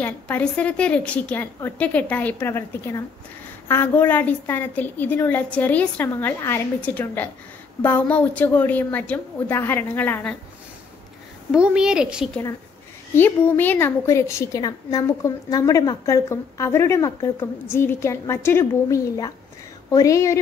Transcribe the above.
പരിസരത്തെ രക്ഷിക്കാൻ ഒറ്റക്കെട്ടായി പ്രവർത്തിക്കണം. ആഗോളാടിസ്ഥാനത്തിൽ ഇതിനുള്ള ചെറിയ ശ്രമങ്ങൾ ആരംഭിച്ചിട്ടുണ്ട്. ഭൗമ ഉച്ചകോടിയും മറ്റും ഉദാഹരണങ്ങളാണ്. ഭൂമിയെ രക്ഷിക്കണം. ഈ ഭൂമിയെ നമുക്ക് രക്ഷിക്കണം. നമുക്കും നമ്മുടെ മക്കൾക്കും അവരുടെ മക്കൾക്കും ജീവിക്കാൻ മറ്റൊരു ഭൂമിയില്ല. ഒരേയൊരു.